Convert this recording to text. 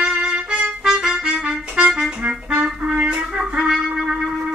(no speech)